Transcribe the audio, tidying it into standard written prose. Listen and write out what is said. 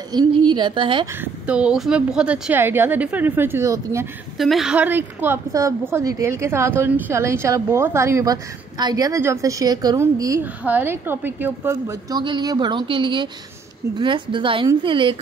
इन ही रहता है, तो उसमें बहुत अच्छे आइडियाज़ है, डिफरेंट डिफरेंट चीज़ें होती हैं। तो मैं हर एक को आपके साथ बहुत डिटेल के साथ और इंशाल्लाह बहुत सारी मेरे पास आइडियाज़ है जो आपसे शेयर करूँगी हर एक टॉपिक के ऊपर, बच्चों के लिए, बड़ों के लिए, ड्रेस डिज़ाइनिंग से लेकर।